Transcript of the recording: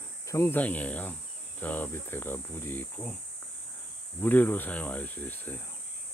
평상이에요. 저 밑에가 물이 있고 무료로 사용할 수 있어요.